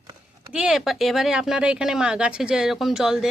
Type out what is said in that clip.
দিয়ে এবারে আপনারা এখানে গাছে যে এরকম জল দেন।